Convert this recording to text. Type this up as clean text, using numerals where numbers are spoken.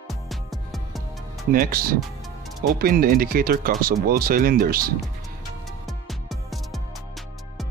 Next, open the indicator cocks of all cylinders.